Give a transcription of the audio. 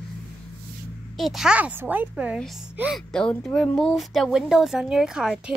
It has wipers. Don't remove the windows on your car too.